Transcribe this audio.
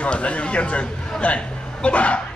咱就验证，来，500。